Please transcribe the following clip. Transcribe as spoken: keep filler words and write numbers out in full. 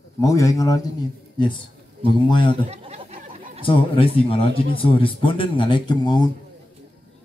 Mau yo ing'ololchini Yesu. Makimwoe yoto. So rahisi ing'ololchini, so responden ng'alek chemwoun.